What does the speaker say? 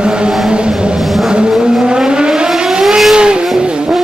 (no speech)